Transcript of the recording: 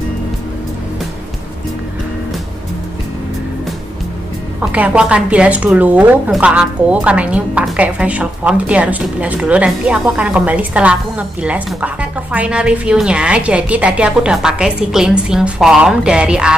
Oke, aku akan bilas dulu muka aku karena ini pakai facial foam, jadi harus dibilas dulu. Nanti aku akan kembali setelah aku ngebilas muka aku. Kita ke final reviewnya. Jadi tadi aku udah pakai si cleansing foam dari